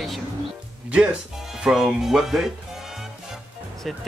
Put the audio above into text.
Yes, from what date?